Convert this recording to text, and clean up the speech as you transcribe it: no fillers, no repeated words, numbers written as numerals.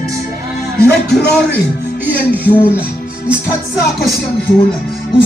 Your glory iyendlula, isikhathi sakho siyandlula.